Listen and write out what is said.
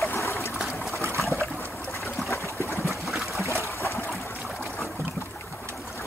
(no speech)